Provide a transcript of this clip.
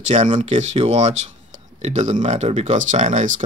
Genuine Casio watch, it doesn't matter because China is